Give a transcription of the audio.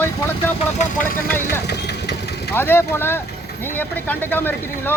போய் பொழைச்சா பொழைப்போம், பொழைக்கன்னா இல்லை. அதே போல் நீங்கள் எப்படி கண்டுக்காமல் இருக்கிறீங்களோ.